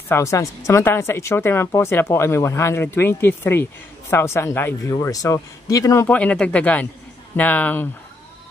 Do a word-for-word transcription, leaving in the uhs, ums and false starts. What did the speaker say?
Samantalang sa It's Showtime naman po, sila po ay may one hundred twenty-three thousand live viewers. So dito naman po ay nadagdagan ng